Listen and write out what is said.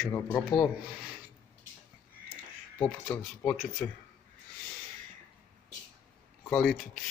Propalo. Popucale su pločice. Kvalitet.